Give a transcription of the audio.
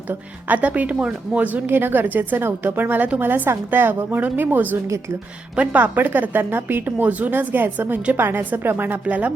आता पीठ मोजून घेणं गरजेचं नव्हतं, पण मला तुम्हाला सांगता यावं म्हणून मी मोजून घेतलं. पण पापड करताना पीठ मोजूनच घ्यायचं, म्हणजे पाण्याचं प्रमाण आपल्याला.